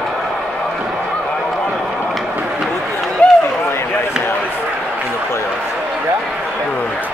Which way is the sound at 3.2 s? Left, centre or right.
Left.